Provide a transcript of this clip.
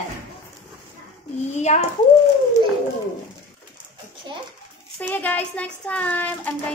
Yahoo! Okay. See you guys next time. I'm going.